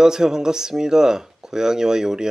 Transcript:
안녕하세요. 반갑습니다. 고양이와 요리.